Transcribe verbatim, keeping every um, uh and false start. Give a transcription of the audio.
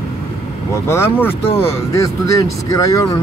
Вот, потому что здесь студенческий район.